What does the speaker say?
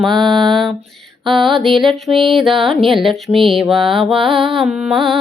அம்மா. ஆதிலக்ஷ்மி தானியலக்ஷ்மி வா வா அம்மா.